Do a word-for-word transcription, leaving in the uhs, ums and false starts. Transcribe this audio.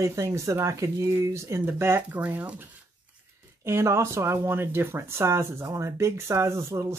Things that I could use in the background. And also I wanted different sizes. I wanted big sizes, little